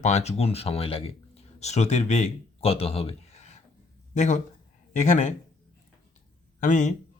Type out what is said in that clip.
5 গুণ সময় লাগে। স্রোতের বেগ কত হবে? দেখুন, এখানে আমি